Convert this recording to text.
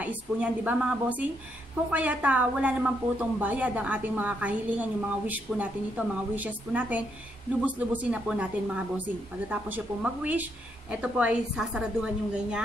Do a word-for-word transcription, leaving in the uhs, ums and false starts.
Nais po niyan, di ba mga bossing? Kung kaya ta, wala naman po itong bayad ang ating mga kahilingan, yung mga wish po natin ito, mga wishes po natin, lubos-lubusin na po natin mga bossing. Pagkatapos nyo po mag-wish, ito po ay sasaraduhan yung ganyan.